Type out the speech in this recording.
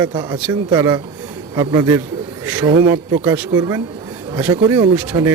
আছেন তারা আপনাদের সহমত প্রকাশ করবেন। আশা করি অনুষ্ঠানে।